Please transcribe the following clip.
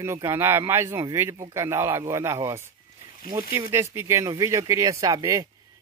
No canal, é mais um vídeo para o canal Lagoa na Roça. O motivo desse pequeno vídeo, eu queria saber